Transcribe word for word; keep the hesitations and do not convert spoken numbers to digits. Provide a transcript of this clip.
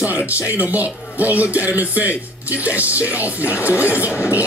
Trying to chain him up. Bro looked at him and said, "Get that shit off me." So he ends up blowing.